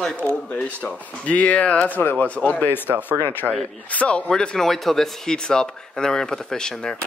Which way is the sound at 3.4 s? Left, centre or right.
Centre.